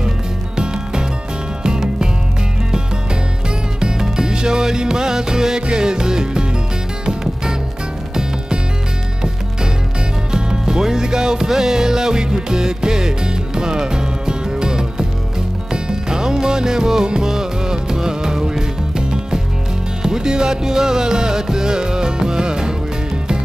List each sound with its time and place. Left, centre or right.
1.6 s music: centre
3.4 s music: centre
8.1 s music: centre
10.3 s music: centre